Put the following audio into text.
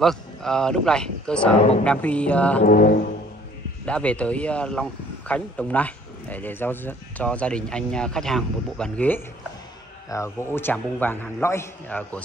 Vâng, lúc này cơ sở Mộc Nam Huy đã về tới Long Khánh, Đồng Nai để giao cho gia đình anh khách hàng một bộ bàn ghế gỗ tràm bông vàng hàng lõi của.